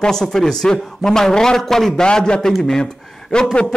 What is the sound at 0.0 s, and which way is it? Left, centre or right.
Speech, centre.